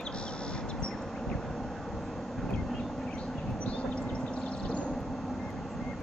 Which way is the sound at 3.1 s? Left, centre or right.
Left.